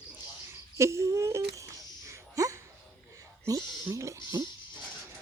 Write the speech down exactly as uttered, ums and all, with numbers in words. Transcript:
เอ๊ะ ฮะ นี่นี่เลยนี่